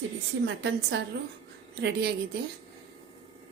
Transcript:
ಬಿಸಿ mutton ಸಾರು ರೆಡಿಯಾಗಿದೆ.